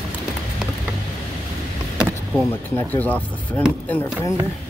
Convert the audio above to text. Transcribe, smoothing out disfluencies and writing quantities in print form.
Just pulling the connectors off the inner fender.